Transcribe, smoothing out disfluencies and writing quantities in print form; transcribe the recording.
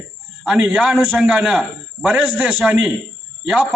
आणि या अनुषंगानं बरेच देशांनी या.